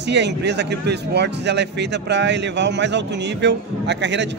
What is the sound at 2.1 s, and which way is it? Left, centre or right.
Speech, right.